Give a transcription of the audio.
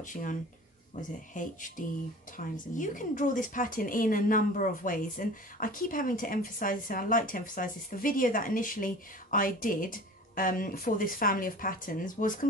Watching on, was it HD Times? You can draw this pattern in a number of ways, and I keep having to emphasize this, and I like to emphasize this. The video that initially I did for this family of patterns was